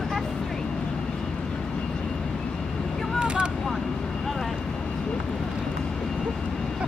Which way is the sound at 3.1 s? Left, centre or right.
Right.